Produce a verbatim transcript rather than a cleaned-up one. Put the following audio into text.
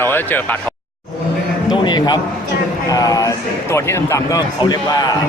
เราก็จะเจอปลาทอง ตู้นี้ครับ อ่าตัวที่ดำๆก็เขาเรียกว่า